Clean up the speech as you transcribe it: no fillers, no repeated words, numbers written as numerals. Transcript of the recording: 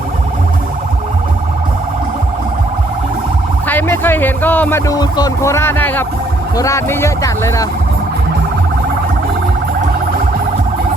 ใครไม่เคยเห็นก็มาดูโซนโคราชได้ครับ โคราชนี่เยอะจัดเลยนะ